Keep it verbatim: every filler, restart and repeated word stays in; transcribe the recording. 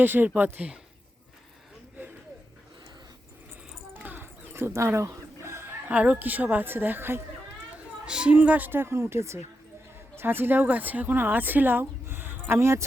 শেষের পথে। তো দাঁড়াও, আরও কী সব আছে দেখাই। শিম গাছটা এখন উঠেছে, ছাঁচি লাউ গাছে এখন আছে লাউ। আমি আর।